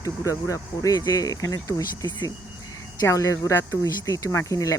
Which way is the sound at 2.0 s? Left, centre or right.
Left.